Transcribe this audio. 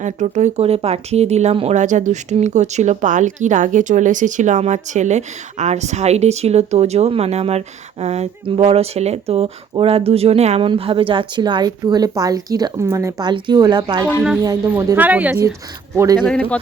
টোটোয় করে পাঠিয়ে দিলাম। ওরা যা দুষ্টুমি করছিল, পালকির আগে চলে এসেছিলো আমার ছেলে, আর সাইডে ছিল তোজো, মানে আমার বড় ছেলে। তো ওরা দুজনে এমনভাবে যাচ্ছিল, আর একটু হলে পালকির মানে পালকিওয়ালা পালকি নিয়ে একদম ওদের উপর দিয়ে পড়ে যেত।